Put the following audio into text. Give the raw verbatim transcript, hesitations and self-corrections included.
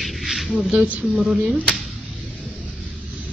هما بداو يتحمروا لينا.